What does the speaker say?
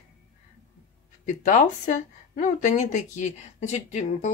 Впитался. Ну, вот они такие. Значит,